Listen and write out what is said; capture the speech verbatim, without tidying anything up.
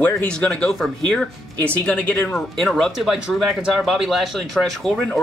Where he's going to go from here. Is he going to get inter interrupted by Drew McIntyre, Bobby Lashley, and Trash Corbin, or